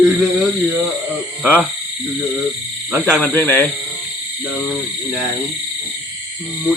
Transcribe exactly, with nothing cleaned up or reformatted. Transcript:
ฮะ หลังจากนั้นเป็นไง ดังแดง มุด